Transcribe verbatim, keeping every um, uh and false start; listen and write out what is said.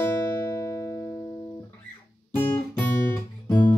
(no speech)